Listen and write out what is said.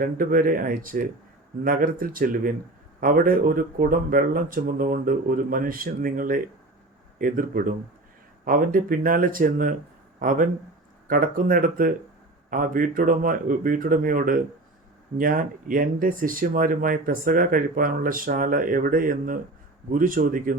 രണ്ടുപേരെ അയച്ച്, നഗരത്തിൽ ചെല്ലുവിൻ, അവിടെ ഒരു കുടം വെള്ളം ചുമന്നുകൊണ്ട് ഒരു മനുഷ്യൻ നിങ്ങളെ എതിർപ്പെടും. അവന്റെ പിന്നാലെ ചെന്ന് അവൻ കടക്കുന്നിടത്ത് ആ വീട്ടുടമയോട്, ഞാൻ എന്റെ ശിഷ്യന്മാരുമായി പെസഹ കഴിപ്പാനുള്ള ശാല എവിടെ എന്ന് ഗുരു ചോദിക്കുന്നു.